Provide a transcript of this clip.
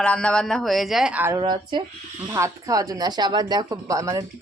রান্না বান্না হয়ে যায়, আর ওরা হচ্ছে ভাত খাওয়ার জন্য আসে। আবার দেখো মানে।